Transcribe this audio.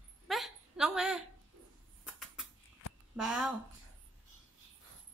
มาลงมา เบา